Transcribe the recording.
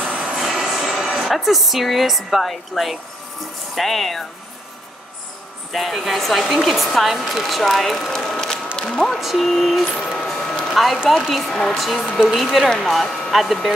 That's a serious bite, like, damn. Damn. Okay guys, so I think it's time to try mochis. I got these mochis, believe it or not, at the